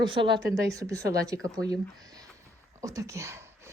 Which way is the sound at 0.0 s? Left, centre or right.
Centre.